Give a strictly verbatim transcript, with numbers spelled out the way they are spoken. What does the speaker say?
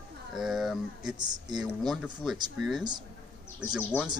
Um, it's a wonderful experience. It's a once.